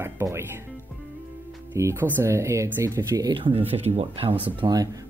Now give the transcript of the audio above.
Bad boy. The Corsair AX850 850 watt power supply.